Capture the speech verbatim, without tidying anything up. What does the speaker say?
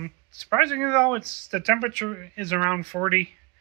Surprisingly though, it's the temperature is around forty.